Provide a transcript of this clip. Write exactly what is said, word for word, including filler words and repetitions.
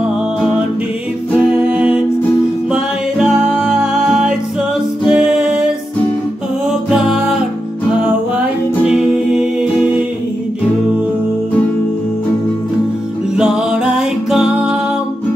Defense, my righteousness. Oh God, how I need you. Lord, I come.